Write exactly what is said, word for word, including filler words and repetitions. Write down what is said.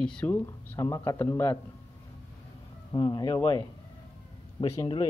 Tisu sama cotton bud. Hmm, ayo boy, bersihin dulu.